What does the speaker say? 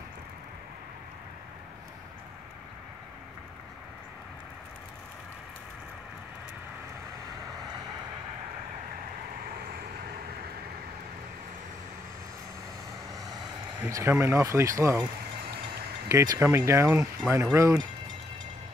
He's coming awfully slow. Gates coming down, minor road.